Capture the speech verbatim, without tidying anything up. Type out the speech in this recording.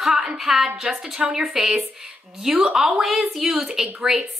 Cotton pad just to tone your face. You always use a great